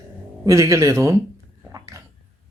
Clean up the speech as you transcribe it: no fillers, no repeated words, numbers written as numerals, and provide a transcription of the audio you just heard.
விதிகள் எதுவும்.